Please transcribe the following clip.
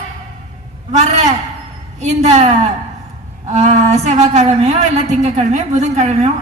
வர்ற இந்த செவ்வாய்க்கிழமையோ இல்ல திங்கக்கிழமையோ புதன்கிழமையோ.